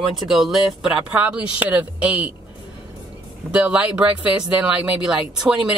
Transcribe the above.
Went to go lift, but I probably should have ate the light breakfast, then like maybe like 20 minutes.